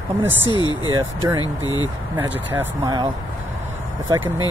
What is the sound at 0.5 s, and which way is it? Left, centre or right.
Speech, centre.